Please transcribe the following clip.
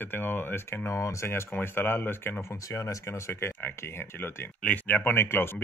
Es que no enseñas cómo instalarlo, es que no funciona, es que no sé qué. Aquí, gente, aquí lo tiene. Listo, ya pone close.